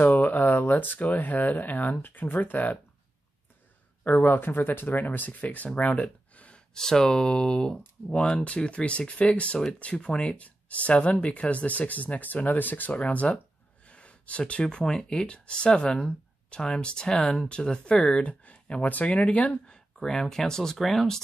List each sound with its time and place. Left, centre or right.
0.0 s speech: left
4.1 s speech: left
20.0 s speech: centre